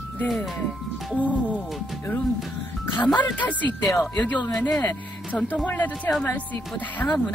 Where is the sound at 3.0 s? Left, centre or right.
Left.